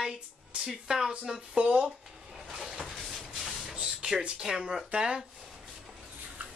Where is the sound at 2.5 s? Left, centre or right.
Centre.